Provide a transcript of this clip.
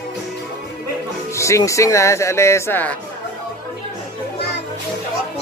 Sing-sing na si Alesa.